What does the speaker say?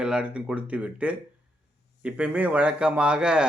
எல்லாத்தையும் கொடுத்து விட்டு எப்பயுமே வழக்கமாக.